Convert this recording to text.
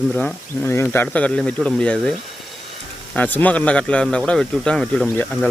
இருந்துடும். எங்கிட்ட அடுத்த காட்டிலையும் வெட்டி விட முடியாது. சும்மா கிடந்த காட்டில் இருந்தால் கூட வெட்டி விட்டா வெட்டி விட முடியாது. அந்த.